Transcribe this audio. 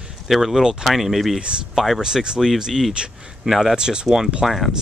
They were little tiny, maybe 5 or 6 leaves each. Now that's just one plant.